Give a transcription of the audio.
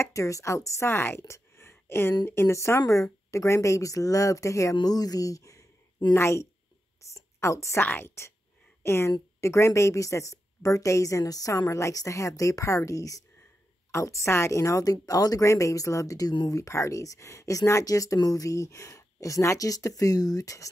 Projectors outside. And in the summer, the grandbabies love to have movie nights outside. And the grandbabies that's birthdays in the summer likes to have their parties outside. And all the grandbabies love to do movie parties. It's not just the movie. It's not just the food.